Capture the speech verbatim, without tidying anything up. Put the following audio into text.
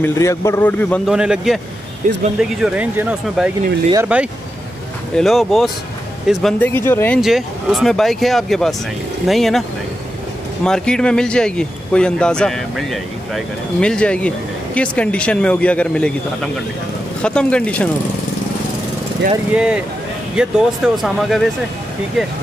मिल रही है। अकबर रोड भी बंद होने लग गया। इस बंदे की जो रेंज है ना उसमें बाइक नहीं मिल रही। यार भाई हेलो बॉस, इस बंदे की जो रेंज है उसमें बाइक है आपके पास? नहीं। नहीं है ना? नहीं। मार्केट में मिल जाएगी कोई अंदाज़ा? मिल जाएगी, ट्राई करें, मिल जाएगी। किस कंडीशन में होगी अगर मिलेगी तो? ख़त्म कंडीशन में। ख़त्म कंडीशन होगी। यार ये ये दोस्त है ओसामा का वैसे, ठीक है।